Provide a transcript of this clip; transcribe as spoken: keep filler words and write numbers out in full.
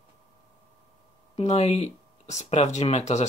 No i sprawdzimy to ze